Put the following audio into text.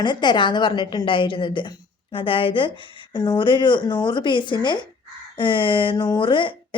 തരാമെന്ന് പറഞ്ഞിട്ടുണ്ടായിരുന്നത്. അതായത് 100 പീസിന് 100.